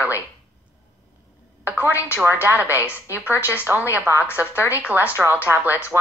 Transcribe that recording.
According to our database, you purchased only a box of 30 cholesterol tablets.